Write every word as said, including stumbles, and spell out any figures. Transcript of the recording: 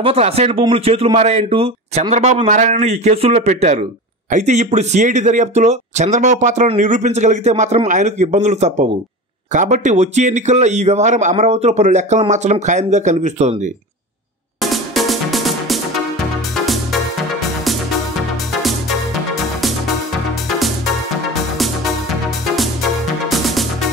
తర్వాత అసైన్ భూములు చేతులు మారాయంటూ చంద్రబాబు నారాయణను ఈ కేసుల్లో పెట్టారు. అయితే ఇప్పుడు సిఐడి దర్యాప్తులో చంద్రబాబు పాత్రను నిరూపించగలిగితే మాత్రం ఆయనకు ఇబ్బందులు తప్పవు. కాబట్టి వచ్చే ఎన్నికల్లో ఈ వ్యవహారం అమరావతిలో పలు లెక్కలను మార్చడం ఖాయంగా కనిపిస్తోంది.